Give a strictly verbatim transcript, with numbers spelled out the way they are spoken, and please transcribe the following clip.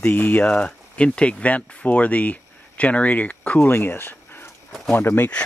The uh, intake vent for the generator cooling is. I wanted to make sure.